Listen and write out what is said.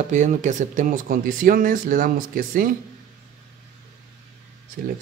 Pidiendo que aceptemos condiciones, le damos que sí.